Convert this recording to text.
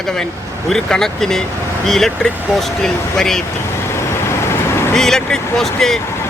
രാഘവൻ ഒരു കണക്കിന് ഈ ഇലക്ട്രിക് പോസ്റ്റിൽ വരെ എത്തി. ഈ ഇലക്ട്രിക് പോസ്റ്റ്